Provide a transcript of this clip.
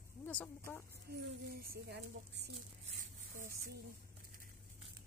Udah sok buka. Ini guys, ini unboxing. Closing.